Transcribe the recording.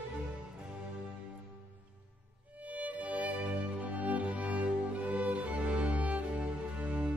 (no speech)